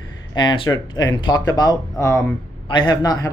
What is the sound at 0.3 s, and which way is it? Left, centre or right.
Speech, left.